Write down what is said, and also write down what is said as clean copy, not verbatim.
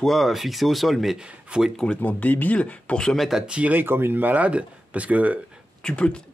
Fixé au sol, mais faut être complètement débile pour se mettre à tirer comme une malade, parce que tu peux.